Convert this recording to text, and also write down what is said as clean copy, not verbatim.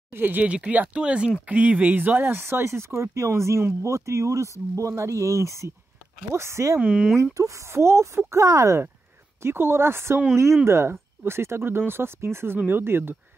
Hoje é dia de criaturas incríveis. Olha só esse escorpiãozinho, Bothriurus bonariense. Você é muito fofo, cara. Que coloração linda. Você está grudando suas pinças no meu dedo.